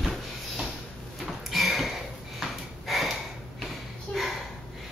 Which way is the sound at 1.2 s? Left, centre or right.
Centre.